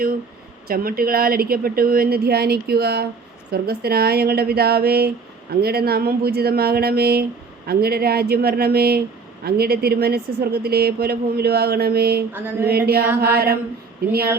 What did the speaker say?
ചമ്മട്ടികളാൽ അടിക്കപ്പെട്ടു എന്ന് ധ്യാനിക്കുക. സ്വർഗസ്ഥനായ ഞങ്ങളുടെ പിതാവേ, അങ്ങയുടെ നാമം പൂജിതമാകണമേ. അങ്ങയുടെ രാജ്യം വരണമേ. അങ്ങയുടെ തിരുമനസ് സ്വർഗത്തിലെ പോലെ ഭൂമിയിലും ആകണമേ. അന്നു വേണ്ടിയ ആഹാരം ഇന്ന്.